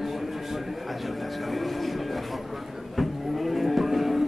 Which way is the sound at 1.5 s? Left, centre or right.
Centre.